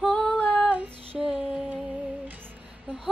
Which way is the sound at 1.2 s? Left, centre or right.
Right.